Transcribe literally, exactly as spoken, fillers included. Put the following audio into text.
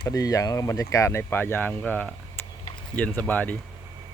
ก็ดีอย่างบรรยากาศในป่ายางก็ เย็นสบายดี